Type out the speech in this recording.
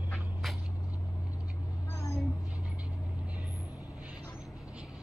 Hi.